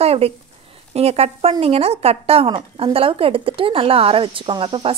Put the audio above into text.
இப்படி நீங்கள் கட் பண்ணிங்கன்னா அது கட் ஆகணும், அந்தளவுக்கு எடுத்துகிட்டு நல்லா ஆற வச்சுக்கோங்க. இப்போ.